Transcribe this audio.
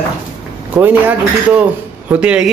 कोई नहीं यार, ड्यूटी तो होती रहेगी।